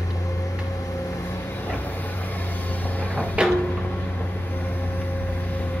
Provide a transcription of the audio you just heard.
(no speech)